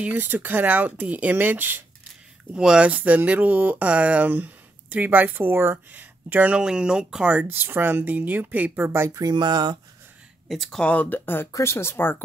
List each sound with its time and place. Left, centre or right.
0.0 s speech: right
2.5 s speech: centre
2.9 s speech: right
5.9 s speech: right
6.5 s speech: centre
7.2 s speech: right
8.7 s speech: right
10.5 s speech: centre
10.8 s speech: left